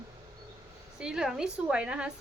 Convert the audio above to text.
สีเหลืองนี่สวยนะคะ